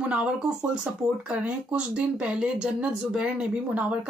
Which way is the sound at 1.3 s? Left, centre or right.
Centre.